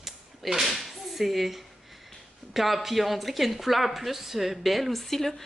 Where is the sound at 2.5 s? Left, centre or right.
Centre.